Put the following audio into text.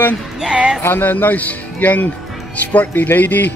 Yes. And a nice young sprightly lady.